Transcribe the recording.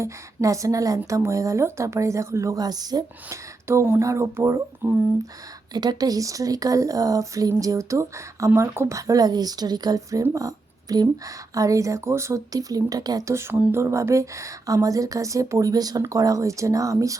National anthem হয়ে গেল। তারপরে দেখো লোক আসছে। তো ওনার ওপর এটা একটা হিস্টোরিক্যাল ফিল্ম, যেহেতু আমার খুব ভালো লাগে হিস্টোরিক্যাল ফিল্ম। আর এই দেখো সত্যি ফিল্মটাকে এত সুন্দরভাবে আমাদের কাছে পরিবেশন করা হয়েছে না, আমি।